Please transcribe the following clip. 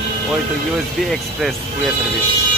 ওই তো USB express courier service.